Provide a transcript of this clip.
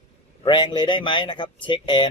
แรงเลยได้ไหมนะครับเช็คแอร์